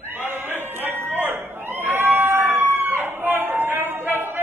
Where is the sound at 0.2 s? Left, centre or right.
Right.